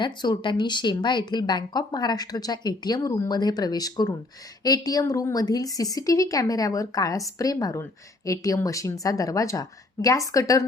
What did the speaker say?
चोरट्यांनी शेंबा येथील bank of महाराष्ट्रच्या ATM रूममध्ये प्रवेश करून ATM रूममधील CCTV कॅमेऱ्यावर काळा स्प्रे मारून ATM मशीनचा दरवाजा गॅस कटर.